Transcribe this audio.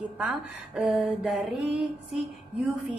Kita dari si UVA.